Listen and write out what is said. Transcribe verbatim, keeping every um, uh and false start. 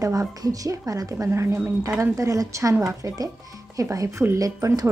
वाफ घ्यायची. बारा ते पंधरा मिनिटानंतर याला छान वाफ येते. हे पहा, फुललेत पण थोडे.